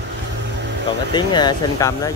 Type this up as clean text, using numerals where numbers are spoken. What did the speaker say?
Còn cái tiếng sinh cầm đó.